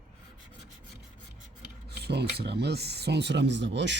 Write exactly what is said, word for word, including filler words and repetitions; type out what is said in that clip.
Son sıramız. Son sıramız da boş.